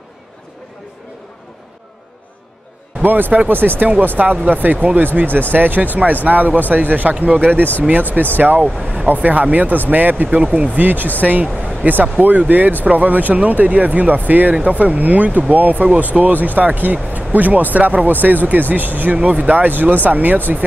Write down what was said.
Bom, eu espero que vocês tenham gostado da Feicon 2017. Antes de mais nada, eu gostaria de deixar aqui meu agradecimento especial ao Ferramentas MEP pelo convite. Sem esse apoio deles, provavelmente eu não teria vindo à feira. Então foi muito bom, foi gostoso. A gente está aqui, pude mostrar para vocês o que existe de novidades, de lançamentos em